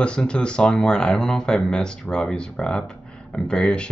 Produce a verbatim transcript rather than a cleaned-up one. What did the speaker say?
Listen to the song more, and I don't know if I missed Robbie's rap. I'm very ashamed.